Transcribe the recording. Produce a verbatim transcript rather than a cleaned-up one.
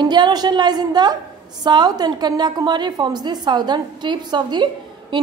Indian Ocean lies in the south and Kanyakumari forms the southern tips of the.